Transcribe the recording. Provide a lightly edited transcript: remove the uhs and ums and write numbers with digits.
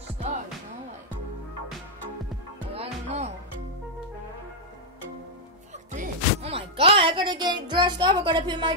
Start, you know, like I don't know. Fuck this. Oh my god, I gotta get dressed up. I gotta put my